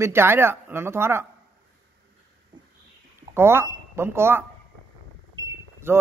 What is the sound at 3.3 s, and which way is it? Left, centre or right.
Speech, centre.